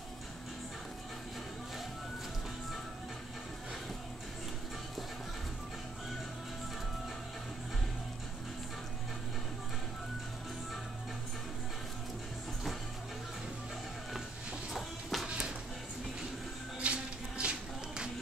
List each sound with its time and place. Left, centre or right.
14.7 s music: centre
15.2 s music: centre
16.8 s a sound: right